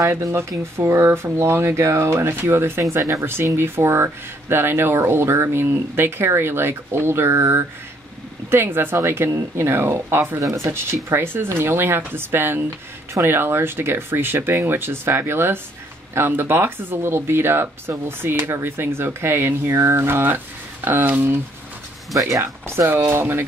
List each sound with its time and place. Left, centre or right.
0.3 s speech: right
2.9 s speech: right
3.5 s speech: right
10.4 s speech: right
10.7 s speech: right
22.4 s speech: right